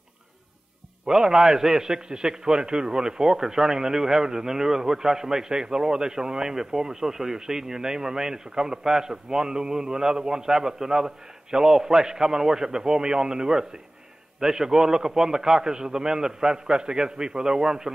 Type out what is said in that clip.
Well, in Isaiah 66, 22-24, concerning the new heavens and the new earth, which I shall make, saith the Lord, they shall remain before me, so shall your seed and your name remain. It shall come to pass that from one new moon to another, one Sabbath to another, shall all flesh come and worship before me on the new earth. See? They shall go and look upon the carcasses of the men that transgressed against me, for their worms shall